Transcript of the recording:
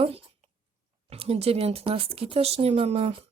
Dziewiętnastki też nie mamy.